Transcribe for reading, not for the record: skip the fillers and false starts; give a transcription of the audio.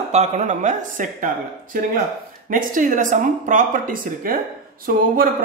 பார்க்கணும் நம்ம செக்டாரில். சரிங்களா? நெக்ஸ்ட் இதில் சம் ப்ராப்பர்ட்டிஸ் இருக்குது. ஸோ ஒவ்வொரு